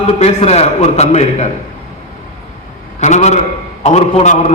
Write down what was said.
பேசுற ஒரு தன்மை இருக்காது. கணவர் அவர் போன அவர்.